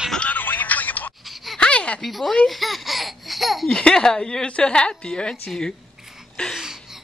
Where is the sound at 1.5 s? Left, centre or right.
Centre.